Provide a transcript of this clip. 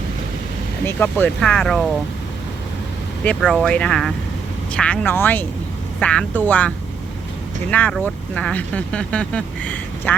อันนี้ก็เปิดผ้ารอ เรียบร้อยนะคะ ช้างน้อยสามตัว อยู่หน้ารถนะคะ ช้าง